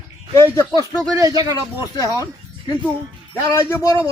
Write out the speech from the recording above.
এই যে কষ্ট করে এই জায়গাটা বসছে এখন, কিন্তু যারা এই যে বড়।